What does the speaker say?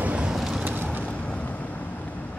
(no speech)